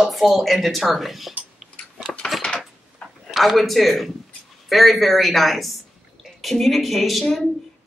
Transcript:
Helpful and determined. I would too. Very, very nice. Communication.